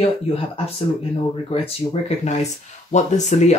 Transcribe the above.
You have absolutely no regrets. You recognize what this Leo.